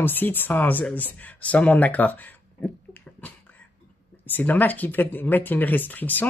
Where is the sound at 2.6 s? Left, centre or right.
Left.